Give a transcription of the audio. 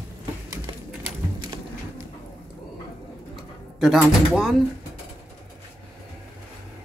Go down to 1.